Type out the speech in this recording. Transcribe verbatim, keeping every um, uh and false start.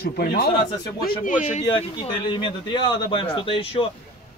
Будем стараться все больше и больше делать, какие-то элементы триала добавим, что-то еще.